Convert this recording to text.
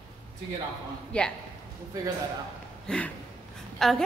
To get off on. Yeah. We'll figure that out. Okay.